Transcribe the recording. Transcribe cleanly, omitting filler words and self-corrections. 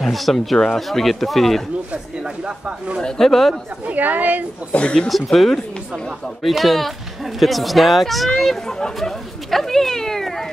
There's some giraffes we get to feed. Hey, bud. Hey, guys. Let me give you some food. Reach in, get some snacks. Come here.